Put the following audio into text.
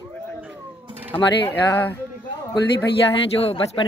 हमारे कुलदीप भैया हैं जो बचपन।